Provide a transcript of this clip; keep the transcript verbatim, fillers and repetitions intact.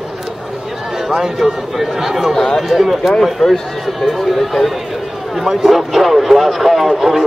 Ryan goes in first. He's gonna win. He's gonna. Guy in first is just a pay. They pay. You might Luke Jones, last call to the